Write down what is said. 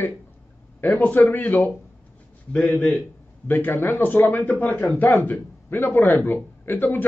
Hemos servido de canal no solamente para cantantes. Mira, por ejemplo, este muchacho.